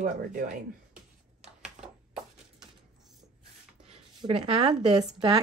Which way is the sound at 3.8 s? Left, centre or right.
Right.